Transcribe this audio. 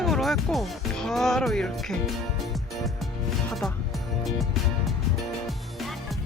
으로 했고 바로 이렇게 바다.